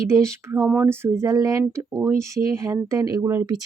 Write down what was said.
বিদেশ ভ্রমণ, সুইজারল্যান্ড, ওই সে হ্যান ত্যান এগুলোর পিছে।